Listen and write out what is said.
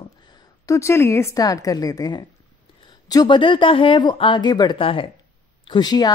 तो चलिए स्टार्ट कर लेते हैं। जो बदलता है वो आगे बढ़ता है। खुशी।